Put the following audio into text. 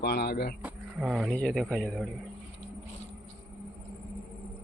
પાણા આગળ. હા, નીચે દેખાય છે થોડી.